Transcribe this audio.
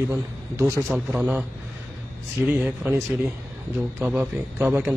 तकरीबन 200 साल पुराना सीढ़ी है, पुरानी सीढ़ी जो काबा के अंदर।